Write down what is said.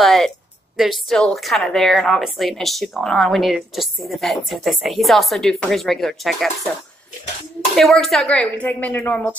But they're still kind of there and obviously an issue going on. We need to just see the vet and see what they say. He's also due for his regular checkup, so it works out great. We can take him into normal.